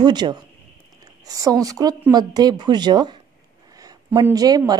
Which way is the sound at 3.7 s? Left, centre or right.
Centre.